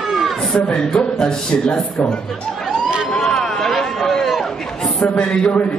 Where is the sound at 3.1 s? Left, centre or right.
Centre.